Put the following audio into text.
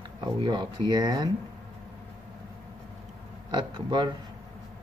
أو يعطيان أكبر.